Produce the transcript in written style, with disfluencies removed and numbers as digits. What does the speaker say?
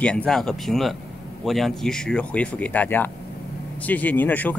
点赞和评论，我将及时回复给大家。谢谢您的收看。